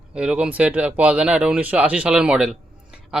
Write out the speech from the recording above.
এরকম সেট পাওয়া যায় না। এটা 1980 সালের মডেল।